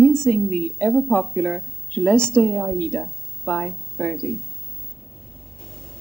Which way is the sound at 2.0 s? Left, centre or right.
Left.